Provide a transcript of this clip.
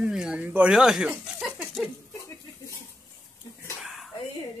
ବଢ଼ିଆ ଅଛି।